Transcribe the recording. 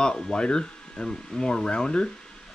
Lot wider and more rounder.